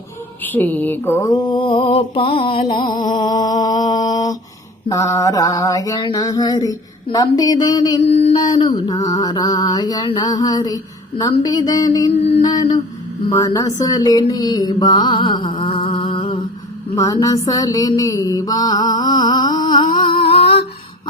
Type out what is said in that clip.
ಶ್ರೀ ಗೋಪಾಲ. ನಾರಾಯಣ ಹರಿ ನಂಬಿದೆ ನಿನ್ನನು, ನಾರಾಯಣ ಹರಿ ನಂಬಿದೆ ನಿನ್ನನು, ಮನಸಲಿ ನೀ ಬಾ, ಮನಸಲಿ ನೀ ಬಾ.